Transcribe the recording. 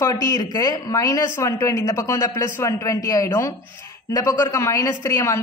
40 இருக்குது. மைனஸ் 120 இந்த பக்கம் வந்தால் ப்ளஸ் 120 ஆகிடும். இந்த பக்கம் இருக்க மைனஸ் 3 அந்த